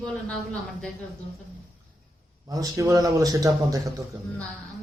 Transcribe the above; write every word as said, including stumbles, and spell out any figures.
বলে না বলে আমার দেখার দরকার নেই। মানুষ কি বলে না বলে সেটা আপনার দেখার দরকার নেই। না, আমি।